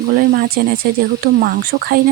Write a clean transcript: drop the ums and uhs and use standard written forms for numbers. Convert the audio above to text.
এগুলোই মাছ এনেছে, যেহেতু মাংস খাই না।